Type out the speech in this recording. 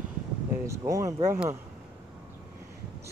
That is going, bro, huh?